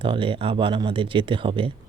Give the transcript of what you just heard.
তাহলে আবার আমাদের যেতে হবে।